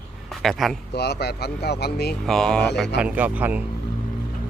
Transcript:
8,000 ตัวละ8,000 9,000มี อ๋อ 8,000 9,000